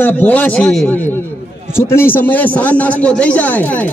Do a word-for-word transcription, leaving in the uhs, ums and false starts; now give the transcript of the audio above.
ભોળા છીએ. ચૂંટણી સમયે સા નાસ્તો દઈ જાય.